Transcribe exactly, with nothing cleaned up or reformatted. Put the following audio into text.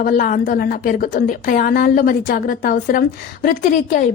వల్ల ఆందోళన పెరుగుతుంది. ప్రయాణాల్లో మరి జాగ్రత్త అవసరం. వృత్తిరీత్యా.